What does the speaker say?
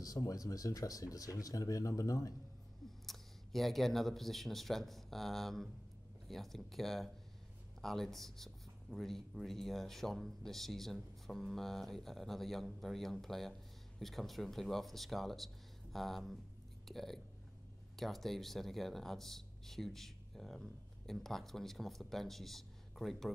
In some ways, the most interesting decision is going to be at number 9. Yeah, again, another position of strength. Yeah, I think Aled sort of really, really shone this season from another young, very young player who's come through and played well for the Scarlets. Gareth Davies then again adds huge impact when he's come off the bench. He's great.